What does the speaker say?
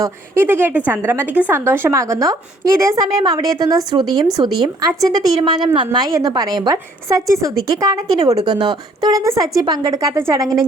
ഇത് കേട്ട് ചന്ദ്രമതിക്ക് സന്തോഷമാകുന്നു. ഇതേ സമയം അവിടെ എത്തുന്ന ശ്രുതിയും സുധിയും അച്ഛന്റെ തീരുമാനം നന്നായി എന്ന് പറയുമ്പോൾ സച്ചി ശ്രുതിക്ക് കണക്കിന് കൊടുക്കുന്നു. തുടർന്ന് സച്ചി പങ്കെടുക്കാത്ത ചടങ്ങിന്